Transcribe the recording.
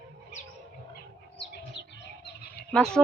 Masum.